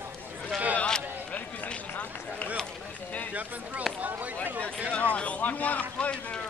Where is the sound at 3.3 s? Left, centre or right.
Right.